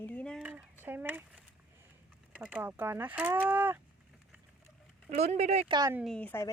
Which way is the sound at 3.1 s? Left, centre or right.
Right.